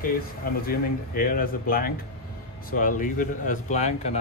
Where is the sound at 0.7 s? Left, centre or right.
Left.